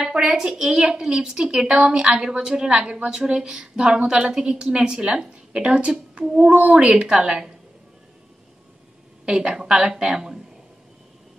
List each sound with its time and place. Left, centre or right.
0.0 s a woman's voice: centre
9.2 s a woman's voice: centre